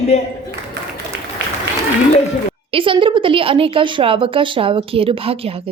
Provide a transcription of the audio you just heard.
ಇಲ್ಲೇ ಶುರು. ಈ ಸಂದರ್ಭದಲ್ಲಿ ಅನೇಕ ಶ್ರಾವಕ ಶ್ರಾವಕಿಯರು ಭಾಗಿಯಾಗಿದ್ದರು.